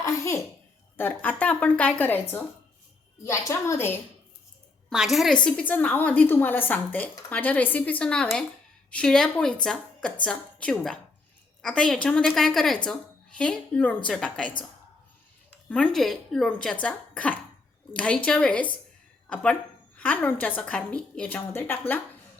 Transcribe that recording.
आहे. तर आता आपण काय करायचं, याच्यामध्ये माझ्या रेसिपीचं नाव आधी तुम्हाला सांगते. माझ्या रेसिपीचं नाव आहे शिळ्या पोळीचा कच्चा चिवडा. आता याच्यामध्ये काय करायचं, हे लोणचं टाकायचं, म्हणजे लोणच्याचा खार. घाईच्या वेळेस आपण हा लोणच्याचा खार मी याच्यामध्ये टाकला.